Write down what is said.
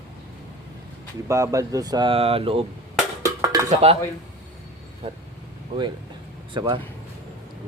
Ibabad doon sa loob. Isa pa? Oil. Oil. Isa pa?